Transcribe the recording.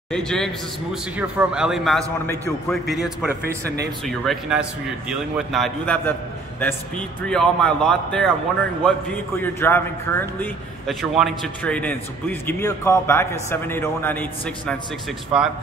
Hey James, this is Musa here from LA Mazda. I want to make you a quick video to put a face and name so you recognize who you're dealing with. Now I do have that Speed 3 on my lot there. I'm wondering what vehicle you're driving currently that you're wanting to trade in. So please give me a call back at 780-986-9665.